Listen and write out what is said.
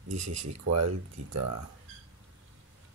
This is equal dito.